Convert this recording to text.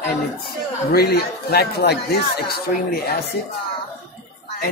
And it's really black like this, extremely acid.